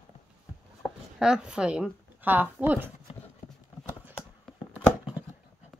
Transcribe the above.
Half foam, half wood.